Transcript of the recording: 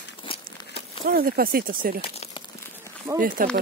Vamos despacito, cielo. Mira esta parte.